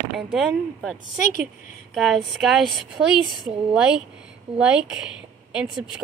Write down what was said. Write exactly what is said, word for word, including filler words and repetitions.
And then, but thank you guys. Guys, please like, like, and subscribe.